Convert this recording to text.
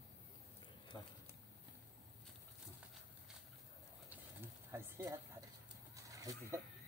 Bak. Haisiye. Haisiye.